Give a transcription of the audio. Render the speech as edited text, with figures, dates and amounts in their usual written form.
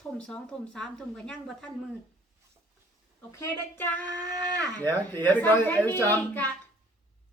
ทุ่ม 2 ทุ่ม 3 ทุ่มก็ยังบ่ทันมืดโอเคเด้อจ้า Ja, kan I have det godt alle sammen. กะ